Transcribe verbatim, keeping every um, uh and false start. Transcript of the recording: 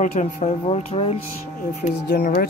And five volt rails. If it's generating.